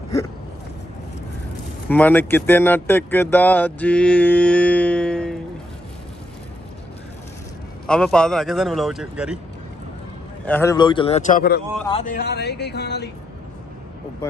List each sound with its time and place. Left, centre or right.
1.9 s speech: centre
7.8 s speech: centre
10.4 s a man's voice: centre; by 13.1 s left